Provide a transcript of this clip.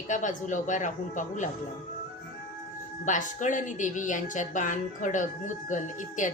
एका बाजूला उभा राहून पाहू लागला. बाष्कळ आणि देवी यांच्यात बाण, खडग, मुद्गल इत्यादी.